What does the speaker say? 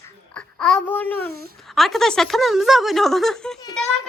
Abone olun. Arkadaşlar, kanalımıza abone olun. Bir de like.